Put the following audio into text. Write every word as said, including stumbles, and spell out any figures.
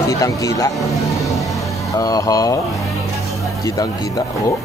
Kitang-kita. Aha. Kitang-kita. Oh.